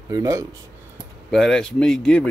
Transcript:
Who knows? But that's me giving.